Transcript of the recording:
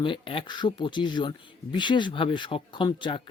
125 জন বিশেষভাবে সক্ষম চাকরি।